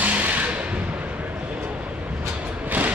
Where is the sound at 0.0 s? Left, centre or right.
Right.